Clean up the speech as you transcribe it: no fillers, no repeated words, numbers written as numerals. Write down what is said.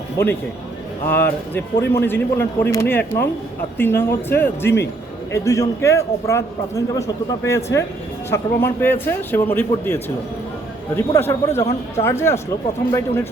বনিকে। আর যে পরিমণি যিনি বললেন, পরিমণি ১ নং আর ৩ নং হচ্ছে জিমি, এই দুইজনকে অপরাধ প্রাথমিকভাবে সত্যতা পেয়েছে, সাক্ষ্য প্রমাণ পেয়েছে, সে রিপোর্ট দিয়েছিল। রিপোর্ট আসার পরে যখন চার্জে আসলো, প্রথম রাইটে উনি।